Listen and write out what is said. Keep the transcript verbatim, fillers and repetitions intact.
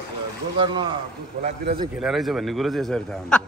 गोकर्णको खोलातिर चाहिँ खेला रहेछ भन्ने कुरो चाहिँ यसरी थाहा हुन्छ।